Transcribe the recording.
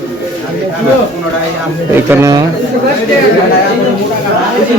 এখানে।